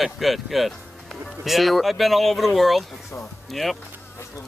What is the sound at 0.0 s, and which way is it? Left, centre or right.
Speech, centre.